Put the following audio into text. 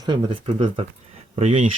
Ми десь приблизно так в районі.